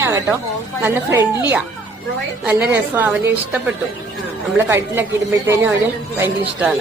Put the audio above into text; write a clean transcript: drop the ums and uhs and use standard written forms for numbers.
കേട്ടോ, നല്ല ഫ്രണ്ട്ലിയാ, നല്ല രസം. അവന് ഇഷ്ടപ്പെട്ടു. നമ്മളെ കഴുത്തിലൊക്കെ ഇടുമ്പോഴത്തേനും അവന് ഭയങ്കര ഇഷ്ടമാണ്.